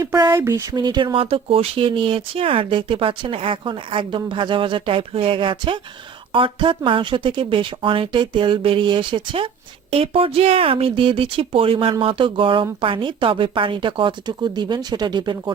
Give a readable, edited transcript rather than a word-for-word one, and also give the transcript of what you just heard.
প্রায় 20 মিনিটের মতো কষিয়ে নিয়েছি, আর দেখতে পাচ্ছেন এখন একদম ভাজা ভাজা টাইপ হয়ে গেছে, অর্থাৎ মাংস থেকে বেশ অনেকটাই তেল বেরিয়ে এসেছে। এ পর্যায়ে আমি দিয়ে দিচ্ছি পরিমাণ মতো গরম পানি। তবে পানিটা কতটুকু দিবেন সেটা ডিপেন্ড।